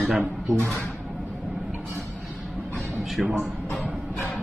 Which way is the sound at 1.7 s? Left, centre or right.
Right.